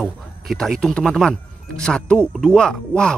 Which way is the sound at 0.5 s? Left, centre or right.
Centre.